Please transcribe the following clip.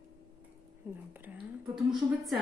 Dobra. Bo to muszą być.